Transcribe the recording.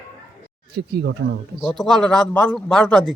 কি ঘটনা ঘটেছে? গতকাল রাত 12টার দিকে।